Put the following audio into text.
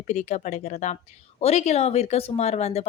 பிரிக்கப்படுகிறதாம். ஒரு கிலோவிற்கு சுமார் வந்து